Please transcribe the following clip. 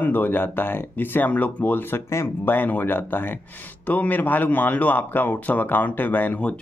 बंद हो जाता है, जिसे हम लोग बोल सकते हैं बैन हो जाता है। तो मेरे भाई लोग, मान लो आपका व्हाट्सएप अकाउंट है बैन हो।